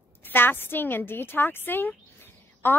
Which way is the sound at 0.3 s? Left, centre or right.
Left.